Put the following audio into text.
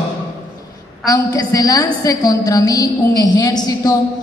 Aunque se lance contra mí un ejército,